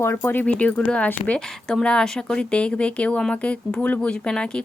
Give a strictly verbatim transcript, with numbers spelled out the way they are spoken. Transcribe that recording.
পরপরই ভিডিওগুলো আসবে, তোমরা আশা করি দেখবে, কেউ আমাকে ভুল বুঝবে না কি।